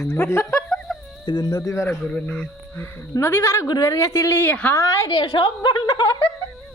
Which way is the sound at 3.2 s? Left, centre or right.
Left.